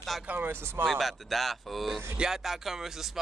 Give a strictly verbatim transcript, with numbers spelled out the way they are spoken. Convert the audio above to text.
Thought Commerce was small. We about to die, fool. Y'all thought Commerce was small.